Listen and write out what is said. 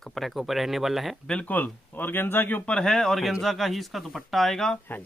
कपड़ा के ऊपर रहने वाला है। बिल्कुल ऑर्गेन्जा के ऊपर है, ऑर्गेन्जा का ही इसका दुपट्टा आएगा।